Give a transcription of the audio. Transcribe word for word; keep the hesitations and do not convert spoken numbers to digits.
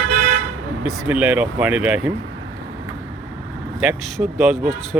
বিসমিল্লাহ রহমান রাহিম। একশো দশ বছর।